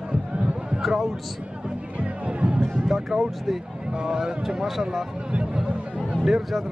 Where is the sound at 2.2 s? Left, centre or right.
Right.